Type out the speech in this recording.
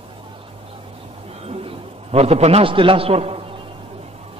ورته په ناستې لاس ورکړ.